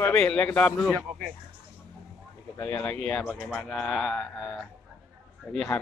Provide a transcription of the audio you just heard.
Babe, lihat ke dalam dulu. Siap, oke. Kita lihat lagi ya bagaimana jadi.